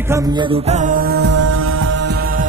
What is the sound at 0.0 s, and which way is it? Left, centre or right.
Music, centre.